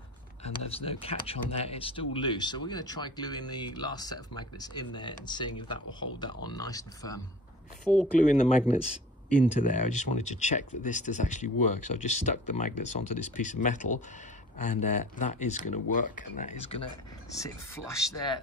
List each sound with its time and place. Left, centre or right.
0.4 s speech: centre
9.3 s speech: left
11.4 s speech: left
13.2 s speech: left
17.4 s speech: centre